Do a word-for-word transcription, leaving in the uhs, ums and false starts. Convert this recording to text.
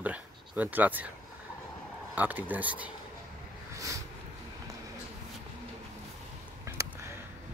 Wentylacja. Active Density.